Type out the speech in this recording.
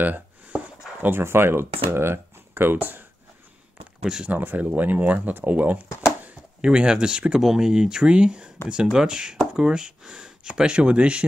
Ultraviolet coat, which is not available anymore, but oh well. Here we have Despicable Me 3. It's in Dutch, of course. Special edition.